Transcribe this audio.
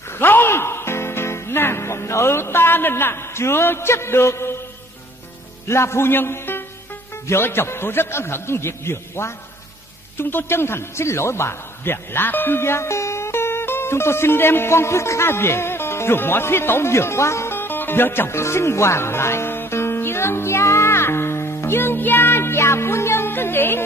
Không, nàng còn nợ ta nên nàng chưa chết được. Là phu nhân, vợ chồng tôi rất ân hận những việc vừa qua. Chúng tôi chân thành xin lỗi bà và La thiếu gia. Chúng tôi xin đem con Tuyết Kha về, rồi mọi phí tổn vừa qua vợ chồng tôi xin hoàn lại. Dương gia và phu nhân cứ nghĩ.